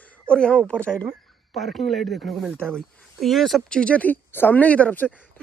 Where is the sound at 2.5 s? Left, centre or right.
Centre.